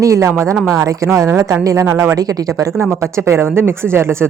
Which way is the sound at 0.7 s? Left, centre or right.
Right.